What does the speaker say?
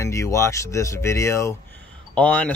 And you watched this video on.